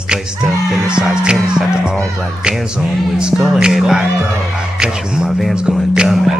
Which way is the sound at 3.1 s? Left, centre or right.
Centre.